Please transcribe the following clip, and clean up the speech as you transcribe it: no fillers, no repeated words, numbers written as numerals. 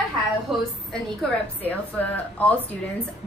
Hosts an EcoRep sale for all students.